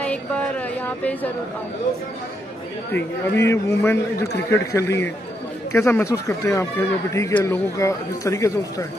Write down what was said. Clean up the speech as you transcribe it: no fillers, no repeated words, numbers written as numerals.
एक बार यहाँ पे ज़रूर आऊँ। ठीक है, अभी वुमेन जो क्रिकेट खेल रही हैं, कैसा महसूस करते हैं आपके? ठीक है, लोगों का जिस तरीके से उठता है।